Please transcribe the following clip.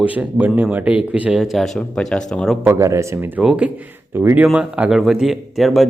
છે. બંને માટે 21,450 તમારો પગાર રહેશે મિત્રો. ઓકે, તો વિડીયોમાં આગળ વધીએ. ત્યારબાદ.